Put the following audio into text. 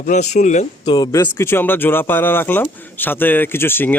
আপনারা শুনলেন তো, বেশ কিছু আমরা জোড়া পায়রা রাখলাম, সাথে কিছু সিঙ্গেল।